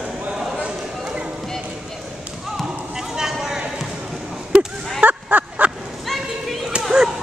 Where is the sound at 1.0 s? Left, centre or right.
Centre.